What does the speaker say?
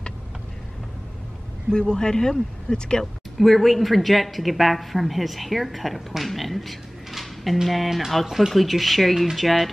We will head home. Let's go. We're waiting for Jet to get back from his haircut appointment. And then I'll quickly just show you Jet.